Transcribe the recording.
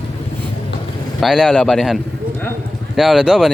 ไปแล้วแล้วบัดนี้หั่น แล้วแล้วตัวบัดนี้.